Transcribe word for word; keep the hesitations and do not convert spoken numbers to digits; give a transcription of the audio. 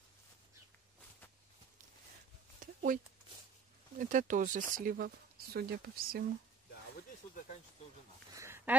Ой, это тоже слива, судя по всему. Да, вот здесь вот заканчивается уже наша. А.